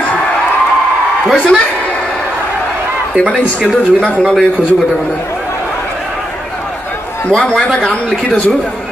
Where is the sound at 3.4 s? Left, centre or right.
Left.